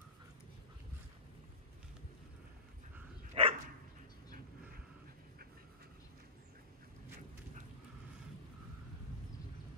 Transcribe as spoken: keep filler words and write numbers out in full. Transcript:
(no speech)